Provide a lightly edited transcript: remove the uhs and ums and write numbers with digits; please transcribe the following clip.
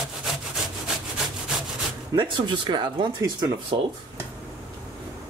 Next, I'm just going to add 1 teaspoon of salt.